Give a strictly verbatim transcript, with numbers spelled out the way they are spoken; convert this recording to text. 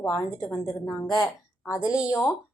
வாழ்ந்துட்டு வந்திருந்தாங்க. அதுலேயும்.